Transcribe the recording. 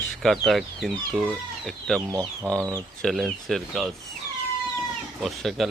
কাটা কিন্তু একটা মহা চ্যালেঞ্জের কাজ। বর্ষাকালে।